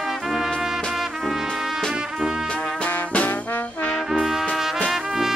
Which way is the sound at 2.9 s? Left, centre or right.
Left.